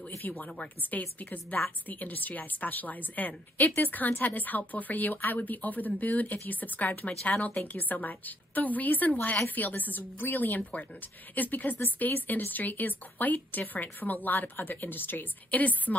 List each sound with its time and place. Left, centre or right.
0.2 s a woman's voice: left